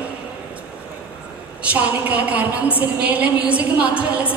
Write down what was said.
ഷാനിക്ക. കാരണം സിനിമയിലെ മ്യൂസിക് മാത്രമല്ല.